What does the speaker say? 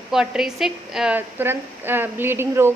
Cautery से तुरंत bleeding रोक।